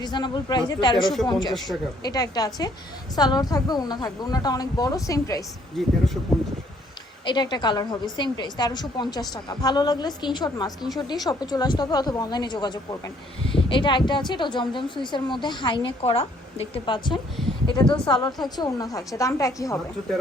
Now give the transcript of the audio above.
Reasonable প্রাইসে 1350 টাকা। এটা একটা আছে, সালোয়ার থাকবে, ওড়না থাকবে, ওড়নাটা অনেক বড়, সেম প্রাইস। জি, 1350। এটা একটা কালার হবে, সেম প্রাইস 1350 টাকা। ভালো লাগলে স্ক্রিনশট দিয়ে শপে চলে আসতে হবে অথবা অনলাইনে যোগাযোগ করবেন। এটা একটা আছে, এটা জমজম সুইসের মধ্যে হাইনেক করা দেখতে পাচ্ছেন। এটাতেও সালোয়ার থাকছে, ওড়না থাকছে, দামটা একই হবে। মাত্র।